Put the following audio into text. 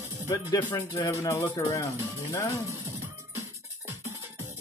A bit different to having a look around, you know?